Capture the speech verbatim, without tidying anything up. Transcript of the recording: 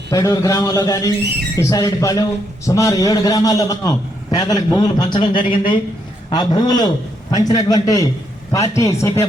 పేడూరు గ్రామంలో కానీ, విశారెడ్డిపాలెం, సుమారు ఏడు గ్రామాల్లో మనం పేదలకు భూములు పంచడం జరిగింది. ఆ భూములు పంచినటువంటి పార్టీ సిపిఎం.